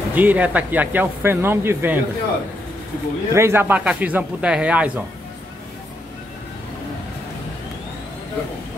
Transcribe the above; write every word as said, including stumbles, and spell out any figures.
Direto aqui, aqui é um fenômeno de venda. Três abacaxizão por dez reais, ó.